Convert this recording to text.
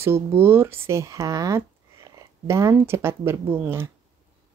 Subur, sehat, dan cepat berbunga.